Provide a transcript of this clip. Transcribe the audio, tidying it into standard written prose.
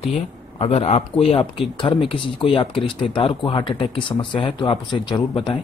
है। अगर आपको या आपके घर में किसी को या आपके रिश्तेदार को हार्ट अटैक की समस्या है तो आप उसे जरूर बताएं।